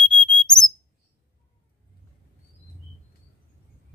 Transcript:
(no speech)